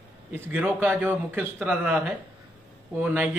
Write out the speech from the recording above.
इस गिरोह का जो मुख्य सूत्रधार है वो।